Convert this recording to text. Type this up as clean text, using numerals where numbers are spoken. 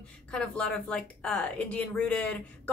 Kind of a lot of like Indian rooted.